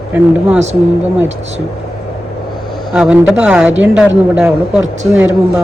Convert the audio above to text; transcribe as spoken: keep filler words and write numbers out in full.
രണ്ട് മാസം മുമ്പ് മരിച്ചു. അവന്റെ ഭാര്യ ഉണ്ടായിരുന്നു ഇവിടെ. അവൾ കുറച്ച് നേരം മുമ്പ്.